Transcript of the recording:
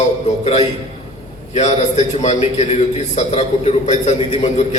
ढोकराई या रस्त्याची मागणी केलेली होती. 17 कोटी रुपयाचा निधी मंजूर केला.